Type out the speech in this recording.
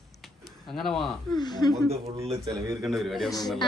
അങ്ങനെ വാ. നമുക്ക് ഫുള്ള് ചെലവീർക്കേണ്ട പരിപാടിയാണെന്നല്ല.